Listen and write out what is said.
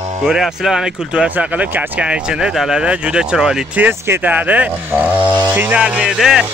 Ko'ryapsizlar, mana kultivatsiya qilib kachkan ichini dalada juda chiroyli, tez ketadi, qiynalmaydi.